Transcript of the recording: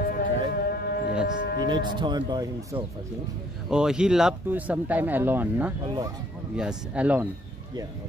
Okay. Yes. He needs time by himself, I think. Oh, he love to sometime alone, no? A lot. Yes, alone. Yeah.